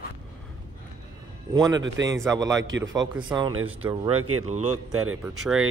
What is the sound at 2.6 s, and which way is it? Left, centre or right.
Speech, right.